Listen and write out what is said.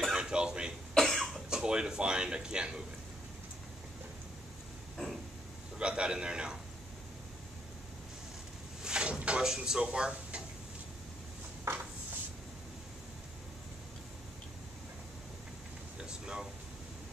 Kind of tells me it's fully defined, I can't move it. So I've got that in there now. Questions so far? Yes, no?